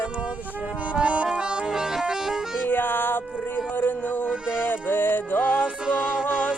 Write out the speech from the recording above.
Мов жар. Я пригорну тебе до свого.